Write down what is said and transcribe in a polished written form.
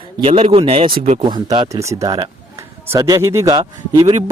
ಎಲ್ಲರಿಗೂ ನ್ಯಾಯ ಸಿಗಬೇಕು ಅಂತ ತಿಳಿಸಿದ್ದಾರೆ. ಸದ್ಯ ಇದೀಗ ಇವರಿಬ್ಬ.